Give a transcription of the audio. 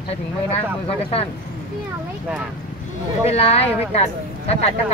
ใช้ถุงมือนะมือเขาจะสั้น ไม่เป็นไรไม่กัดถ้ากัดก็